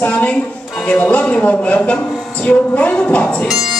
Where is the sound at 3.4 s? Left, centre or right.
Centre.